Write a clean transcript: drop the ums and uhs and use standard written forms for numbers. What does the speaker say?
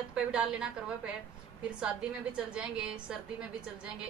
पे भी डाल लेना करवा पे, फिर शादी में भी चल जाएंगे, सर्दी में भी चल जाएंगे।